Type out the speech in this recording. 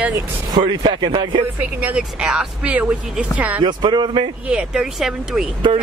Nuggets. 40 pack of nuggets? 40 pack of nuggets. I'll split it with you this time. You'll split it with me? Yeah, 37-3.